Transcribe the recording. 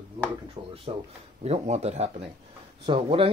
motor controller. So we don't want that happening. So what I